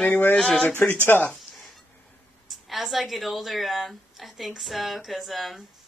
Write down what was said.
Anyways, or is it pretty tough? As I get older, I think so, because.